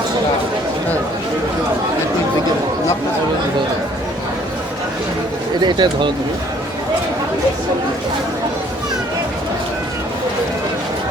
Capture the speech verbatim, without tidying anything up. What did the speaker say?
হ্যাঁ, এটা এটা ধরো তুমি।